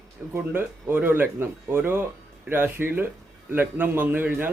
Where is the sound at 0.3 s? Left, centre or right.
Right.